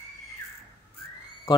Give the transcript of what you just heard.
Con.